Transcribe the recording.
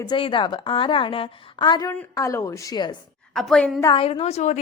രചയിതാവ് ആരാണ്? അരുൺ അലോഷ്യസ്. അപ്പോൾ എന്തായിരുന്നു ചോദ്യം?